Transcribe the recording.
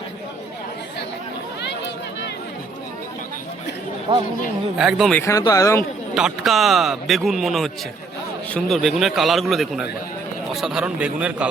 একদম এখানে তো একদম টাটকা বেগুন মনে হচ্ছে। সুন্দর বেগুনের কালারগুলো দেখুন একবার, অসাধারণ বেগুনের কালার।